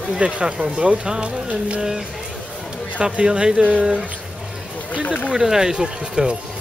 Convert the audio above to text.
Ik denk, ik ga gewoon brood halen en staat hier een hele kinderboerderij is opgesteld.